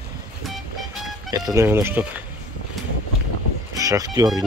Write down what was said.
Это, наверное, чтоб шахтеры.